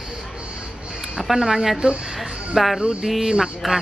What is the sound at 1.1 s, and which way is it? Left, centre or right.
Speech, centre.